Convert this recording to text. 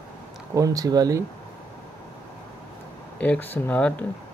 कौन सी वाली? X not.